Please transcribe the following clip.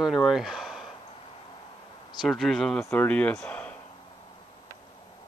Anyway, surgery's on the 30th.